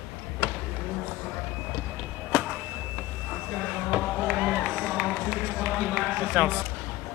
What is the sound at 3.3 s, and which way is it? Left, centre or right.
Vehicle, centre.